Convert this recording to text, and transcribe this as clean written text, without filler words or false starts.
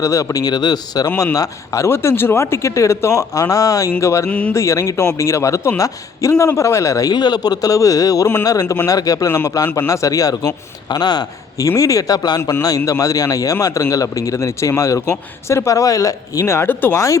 அப்படிங்கிறது சிரமந்தான். 65 ரூபா டிக்கெட் எடுத்தோம், ஆனால் இங்கே வந்து இறங்கிட்டோம் அப்படிங்கிற வருத்தம் தான். இருந்தாலும் பரவாயில்ல, ரயில்களை பொறுத்தளவு 1 மணி நேரம் 2 மணி நேரம் கேப்பில் நம்ம பிளான் பண்ணால் சரியாக இருக்கும். ஆனால் இமீடியட்டாக பிளான் பண்ணால் இந்த மாதிரியான ஏமாற்றங்கள் அப்படிங்கிறது நிச்சயமாக இருக்கும். சரி, பரவாயில்ல, இன்னும் அடுத்து வாய்ப்பு.